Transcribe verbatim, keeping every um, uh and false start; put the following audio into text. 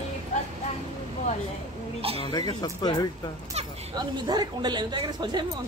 ᱱᱚᱰᱮ ᱜᱮ ᱥᱚᱠᱛᱚ ᱦᱤᱲᱤᱡ ता। ᱟᱨ ᱢᱤᱫ ᱫᱷᱟᱨᱮ ᱠᱚᱸᱰᱮᱞ ᱢᱮᱛᱟᱭ ᱠᱟᱱᱟ ᱥᱚᱡᱷᱮ ᱢᱮ।